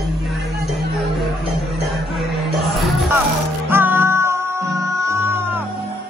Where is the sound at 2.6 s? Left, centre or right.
Centre.